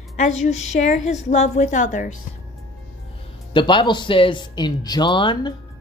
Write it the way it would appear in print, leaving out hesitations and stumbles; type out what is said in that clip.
As you share his love with others. The Bible says in John